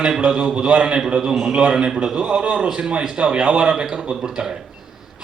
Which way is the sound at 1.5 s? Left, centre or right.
Right.